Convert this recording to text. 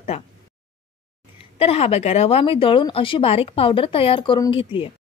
तर हा बघा, रवा मी दळून अशी बारीक पावडर तयार करून घेतली आहे.